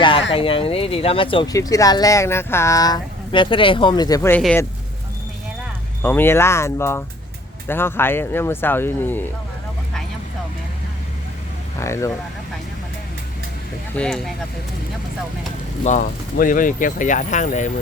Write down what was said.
อยากกันอย่างนี้ดีเรามาจบคลิปที่ร้านแรกนะคะ แม่คือได้โฮมนี่เสียผู้ใดเฮ็ด ของเมียล่ะ ของเมียล่านบอแต่เขาขายยามมื้อเช้าอยู่นี่ เราก็ขายยามเช้าแม่เลยนะ ขายโลด เราขายยามมื้อแลง โอเค ยามมื้อแลงแม่ก็ไปปุ่นยามมื้อเช้าแม่ก็ บอมื้อนี้บ่ได้เก็บขยะทางไหนมื้อ